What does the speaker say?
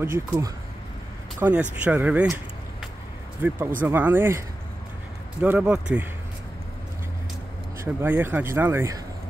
Samochodziku. Koniec przerwy. Wypauzowany. Do roboty. Trzeba jechać dalej.